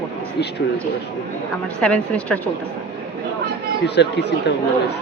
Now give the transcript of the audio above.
পড়তেছি। স্টুডেন্ট পড়াশোনা। আমার 7 সেমিস্টার চলতেছে। ফিউচার কি চিন্তা ভাবনা রয়েছে?